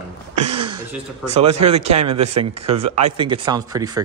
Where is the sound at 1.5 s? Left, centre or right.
Right.